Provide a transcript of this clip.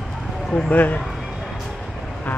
Khu B.